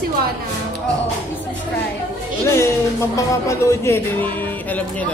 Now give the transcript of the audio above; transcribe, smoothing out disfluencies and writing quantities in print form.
Si Wana. Oo, please subscribe. Wala eh, mapapanood niya eh, di alam niya na.